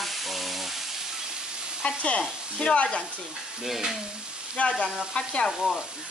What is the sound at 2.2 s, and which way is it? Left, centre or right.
Speech, left.